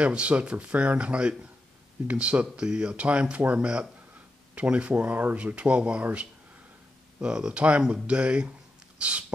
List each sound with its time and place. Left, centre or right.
0.0 s speech: centre
7.2 s speech: centre